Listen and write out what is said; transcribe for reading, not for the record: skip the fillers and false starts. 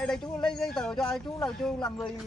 Đây chú lấy giấy tờ cho ai, chú là người.